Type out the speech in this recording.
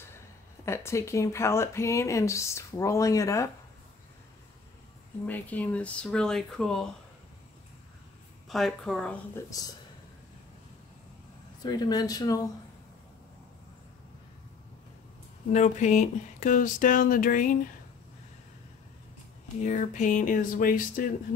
At taking palette paint and just rolling it up and making this really cool pipe coral that's three-dimensional. No paint goes down the drain. Your paint is wasted.